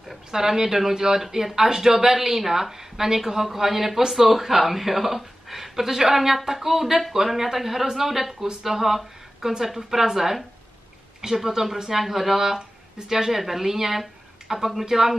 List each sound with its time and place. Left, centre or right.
0.3 s speech: centre
11.4 s speech: centre